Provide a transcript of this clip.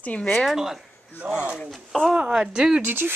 Man. No. Oh, dude, did you?